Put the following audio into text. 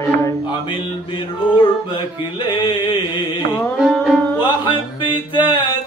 عامل من قربك ليه وأحب تاني.